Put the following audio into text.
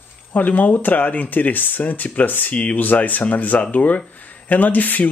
Olha, uma outra área interessante para se usar esse analisador é na de